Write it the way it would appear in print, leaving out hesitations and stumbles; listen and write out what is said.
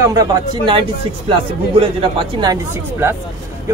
আমরা পাচ্ছি 96 প্লাস, গুগলে যেটা পাচ্ছি 96 প্লাস।